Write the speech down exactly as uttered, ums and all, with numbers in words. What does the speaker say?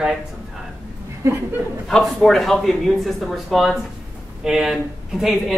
Sometime. Helps support a healthy immune system response and contains